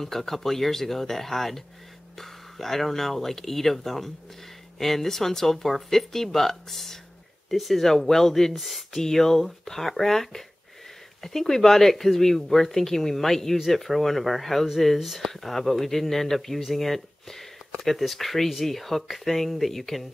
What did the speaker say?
A couple years ago that had, I don't know, like 8 of them. And this one sold for 50 bucks. This is a welded steel pot rack. I think we bought it because we were thinking we might use it for one of our houses, but we didn't end up using it. It's got this crazy hook thing that you can